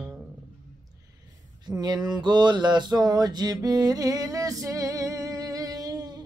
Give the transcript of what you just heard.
نین گو لا سونگ جبریل سی۔